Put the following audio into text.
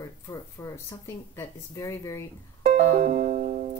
For something that is very, very